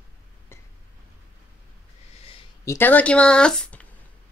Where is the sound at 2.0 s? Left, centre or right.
Left.